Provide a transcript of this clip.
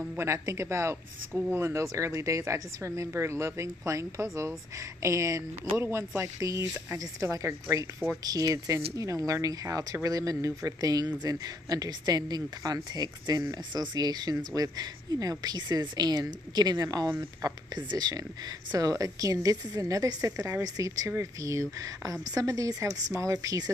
When I think about school in those early days, I just remember loving playing puzzles, and little ones like these, I just feel like are great for kids and, you know, learning how to really maneuver things and understanding context and associations with, you know, pieces and getting them all in the proper position. So again, this is another set that I received to review. Some of these have smaller pieces.